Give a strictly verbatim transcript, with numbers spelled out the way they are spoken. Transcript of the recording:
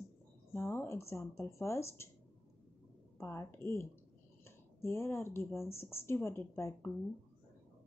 Now example first, part A. There are given six divided by two.